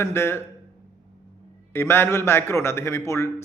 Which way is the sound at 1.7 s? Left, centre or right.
Left.